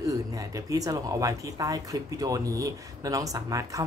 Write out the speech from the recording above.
อื่นเนี่ยเดี๋ยวพี่จะลงเอาไว้ที่ใต้คลิปวิดีโอนี้น้องๆสามารถเข้า